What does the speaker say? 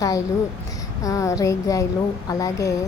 కాయలు, రేగికాయలు అలాగే.